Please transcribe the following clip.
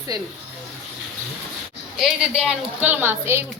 এই যে দেখেন উটকল মাছ, এই।